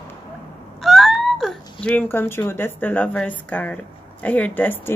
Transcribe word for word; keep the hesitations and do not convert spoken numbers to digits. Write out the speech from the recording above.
Ah! Dream come true. That's the Lover's card. I hear destiny.